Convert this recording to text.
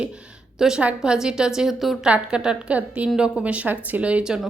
তো শাক ভাজিটা যেহেতু টাটকা টাটকা 3 রকমের শাক ছিল, এই জন্য।